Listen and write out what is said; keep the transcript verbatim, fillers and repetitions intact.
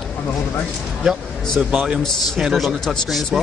On the whole device? Yep. So volume's handled on the touchscreen as well?